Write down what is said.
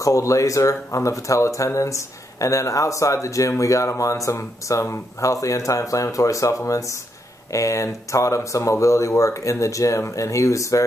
Cold laser on the patella tendons. And then outside the gym, we got him on some healthy anti-inflammatory supplements and taught him some mobility work in the gym. And he was very